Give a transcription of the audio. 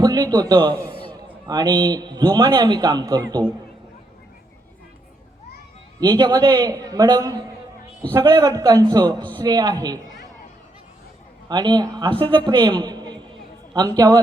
प्रफुल्लित होतं आणि जोमाने आम्ही काम करतो. याच्यामध्ये मॅडम सगळ्या घटकांचं श्रेय आहे आणि असंच प्रेम आमच्यावर.